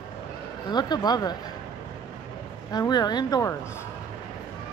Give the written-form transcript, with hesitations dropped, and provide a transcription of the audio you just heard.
And look above it. And we are indoors.